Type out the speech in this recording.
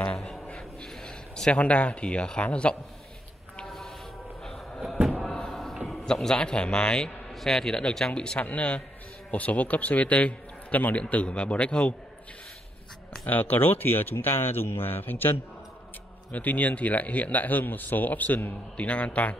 Xe Honda thì khá là rộng, rộng rãi thoải mái. Xe thì đã được trang bị sẵn hộp số vô cấp CVT, cân bằng điện tử và brake hold. Cross thì chúng ta dùng phanh chân. Tuy nhiên thì lại hiện đại hơn một số option tính năng an toàn.